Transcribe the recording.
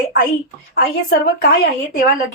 आई, आई, हे सर्व काय आहे? तेव्हा लगेच.